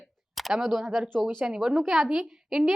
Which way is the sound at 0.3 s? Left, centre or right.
Centre.